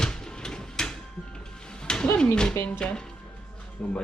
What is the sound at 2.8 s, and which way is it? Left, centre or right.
Speech, left.